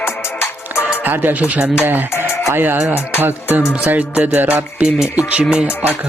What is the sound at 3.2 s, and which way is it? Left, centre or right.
Speech, right.